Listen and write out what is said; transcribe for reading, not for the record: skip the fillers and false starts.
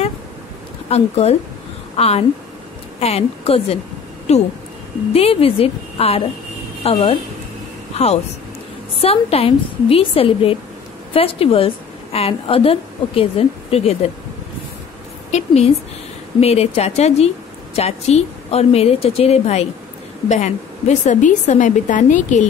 Uncle, aunt and cousin too. They visit our house. Sometimes we celebrate festivals and other occasions together. It means मेरे चाचा जी, चाची और मेरे चचेरे भाई बहन वे सभी समय बिताने के।